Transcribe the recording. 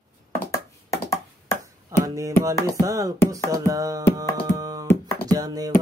आने वाले साल को सलाम, जाने।